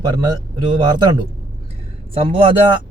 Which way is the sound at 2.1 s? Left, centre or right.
Right.